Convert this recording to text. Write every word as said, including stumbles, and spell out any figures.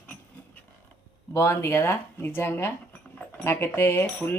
బాగుంది కదా నిజంగా. నాకైతే ఫుల్.